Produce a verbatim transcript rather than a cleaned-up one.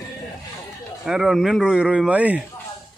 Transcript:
Rawn min rui rui mai.